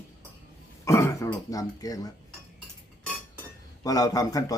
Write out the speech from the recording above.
สำหรับน้ำแกงแล้วว่าเราทำขั้นตอน